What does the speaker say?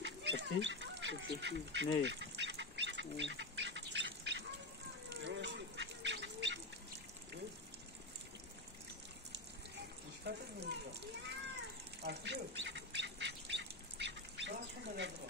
Tirkî? Ne?